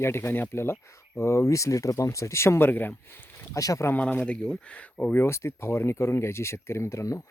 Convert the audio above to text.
या ठिकाणी आपल्याला 20 लिटर पंपसाठी 100 ग्रॅम अशा प्रमाणामध्ये घेऊन व्यवस्थित फवारणी करून घ्यायची शेतकरी मित्रांनो.